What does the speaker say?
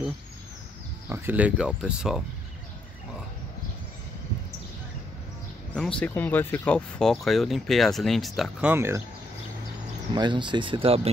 Olha que legal, pessoal. Ó. Eu não sei como vai ficar o foco. Aí eu limpei as lentes da câmera, mas não sei se tá bem.